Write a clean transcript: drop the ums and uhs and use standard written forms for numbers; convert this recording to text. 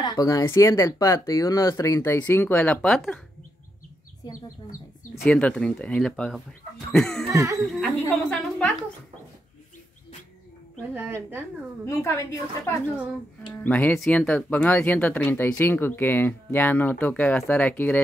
Pongan 100 del pato y unos 35 de la pata. 135. 130, ahí le paga pues. ¿Aquí cómo están los patos? Pues la verdad no. ¿Nunca ha vendido usted patos? No. Imagínese, ponga 135 que ya no toca gastar aquí.